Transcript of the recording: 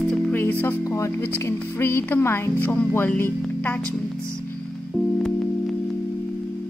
The praise of God which can free the mind from worldly attachments.